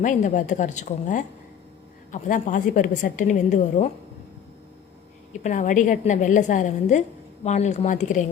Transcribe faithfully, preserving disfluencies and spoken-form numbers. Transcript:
இந்த பதத்துக்கு அரைச்சிக்கோங்க. அப்போ தான் பாசிப்பருப்பு சட்டுன்னு வெந்து வரும். இப்போ நான் வடிகட்டின வெள்ளை சாறை வந்து வாணலுக்கு மாற்றிக்கிறேங்க.